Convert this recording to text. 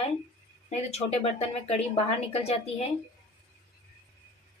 नहीं तो छोटे बर्तन में कढ़ी बाहर निकल जाती है।